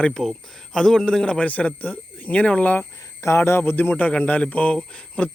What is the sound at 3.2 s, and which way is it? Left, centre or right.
Speech, left.